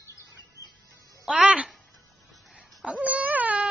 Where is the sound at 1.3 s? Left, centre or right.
Centre.